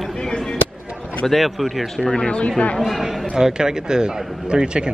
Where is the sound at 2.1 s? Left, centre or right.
Left.